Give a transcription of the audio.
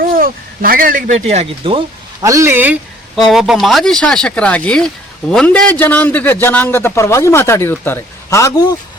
ನಾಗನಹಳ್ಳಿಗೆ ಭೇಟಿಯಾಗಿದ್ದು, ಅಲ್ಲಿ ಒಬ್ಬ ಮಾಜಿ ಶಾಸಕರಾಗಿ ಒಂದೇ ಜನಾಂಗದ ಪರವಾಗಿ ಮಾತಾಡಿರುತ್ತಾರೆ ಹಾಗೂ.